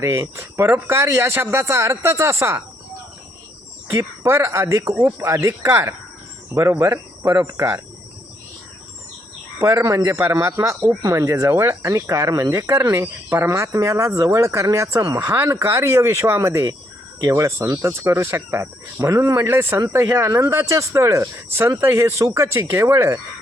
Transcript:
परोपकार या शब्दाचा अर्थच असा की पर अधिक उप अधिक कार बरोबर परोपकार. पर म्हणजे परमात्मा, उप म्हणजे जवळ आणि कार म्हणजे करणे. परमात्म्याला जवळ करण्याचं महान कार्य विश्वामध्ये केवळ संतच करू शकतात. म्हणून म्हटलंय, संत हे आनंदाचे स्थळ, संत हे सुखची केवळ.